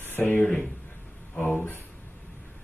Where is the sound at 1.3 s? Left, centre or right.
Left.